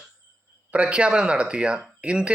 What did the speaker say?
പ്രഖ്യാപനം നടത്തിയ ഇന്ത്യൻ